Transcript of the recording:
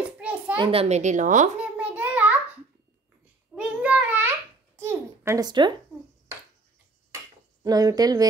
Present in the middle of In the middle of brinjal and kiwi. Understood? Now you tell where.